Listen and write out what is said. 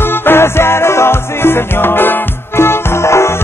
Pero es cierto, sí señor.